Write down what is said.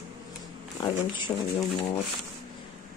I will show you more.